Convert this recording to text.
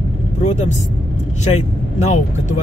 Protams, šeit nav, ka tu